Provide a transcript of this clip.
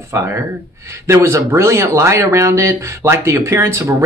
Fire. There was a brilliant light around it, like the appearance of a